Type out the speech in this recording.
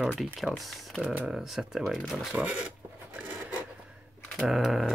Are decals set available as well.